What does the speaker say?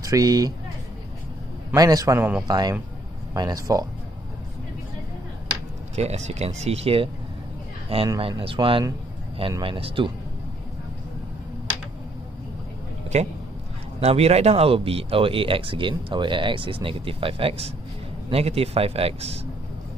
3, minus 1 one more time, minus 4. Okay, as you can see here, n minus 1, n minus 2. Okay, now we write down our b, our ax again. Our ax is negative 5x, negative 5x.